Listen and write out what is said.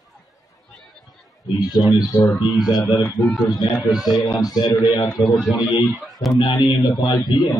Please join us for our Bees Athletic Boosters Mattress Sale on Saturday, October 28th from 9 a.m. to 5 p.m.